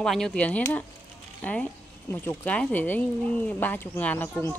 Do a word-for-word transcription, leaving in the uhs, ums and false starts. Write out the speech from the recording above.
Bao nhiêu tiền hết á. Đấy, một chục cái thì đến ba chục ngàn là cùng.